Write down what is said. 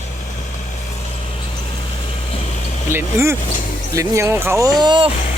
เล่นอื้อเล่นอิหยังของเขา